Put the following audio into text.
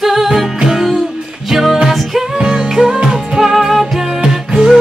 Untukku, jelaskan kepadaku.